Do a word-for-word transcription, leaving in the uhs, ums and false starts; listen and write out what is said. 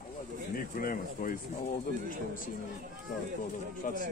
Niko nema, stoji svi. A ovde mi što visine, da, to da, sad si.